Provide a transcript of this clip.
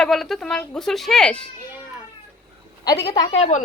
বলো তো, তোমার গোসল শেষ? এদিকে তাকায় বলো।